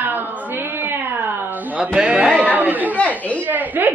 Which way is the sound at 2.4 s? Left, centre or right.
Right.